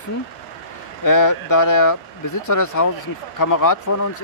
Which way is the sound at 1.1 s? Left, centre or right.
Left.